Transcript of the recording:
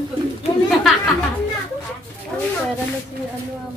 Pera na si ano.